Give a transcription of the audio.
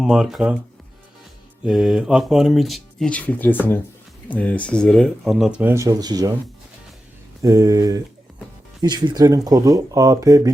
Marka akvaryum iç filtresini sizlere anlatmaya çalışacağım. İç filtrenin kodu AP.